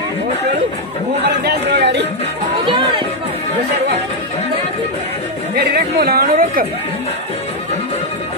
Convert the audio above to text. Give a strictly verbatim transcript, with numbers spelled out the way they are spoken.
वो पर ध्यान दो गाड़ी। ये डायरेक्ट मोलानो रोक।